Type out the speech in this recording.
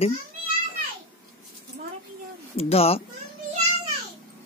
The.